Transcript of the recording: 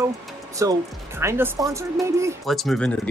So kind of sponsored maybe? Let's move into the